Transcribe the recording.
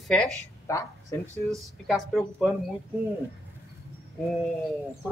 Fecha, tá? Você não precisa ficar se preocupando muito com